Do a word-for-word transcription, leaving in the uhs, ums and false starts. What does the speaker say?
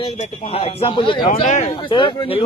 Example. అంటే.